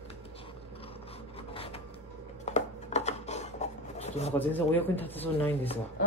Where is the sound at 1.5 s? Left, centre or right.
Centre.